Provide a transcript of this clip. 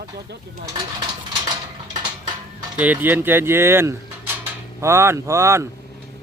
ใจเย็นใจเย็น พรพร